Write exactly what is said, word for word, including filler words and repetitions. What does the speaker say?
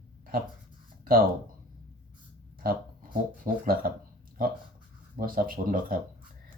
ทับเก้า ทับหกหกแล้วครับเนาะ บ่สับสนดอกครับ